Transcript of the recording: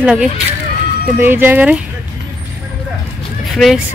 ଲାଗେ, କିନ୍ତୁ ଏଇ ଜାଗାରେ ଫ୍ରେଶ୍।